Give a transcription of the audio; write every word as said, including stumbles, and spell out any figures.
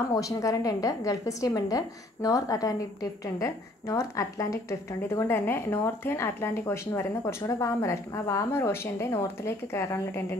Ocean current ഉണ്ട്, Gulf stream ഉണ്ട്, north Atlantic drift ഉണ്ട്, north Atlantic drift ഉണ്ട്. ഇതുകൊണ്ട് തന്നെ northern Atlantic ocean എന്ന് പറയുന്നത് കുറച്ചുകൂടെ വാമർ ആയിരിക്കും. ആ വാമർ ഓഷ്യന്റെ നോർത്തിലേക്ക് കയറാനുള്ള ടെൻഡൻസി.